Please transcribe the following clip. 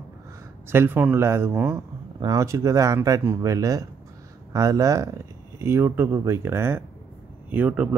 செல்ஃபோனில் அதுவும் நான் வச்சுருக்கிறது ஆண்ட்ராய்டு மொபைலு. அதில் யூடியூப்பு போய்க்கிறேன். யூடியூப்பில்.